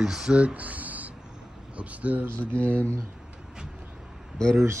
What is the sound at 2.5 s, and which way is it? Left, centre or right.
Speech, left.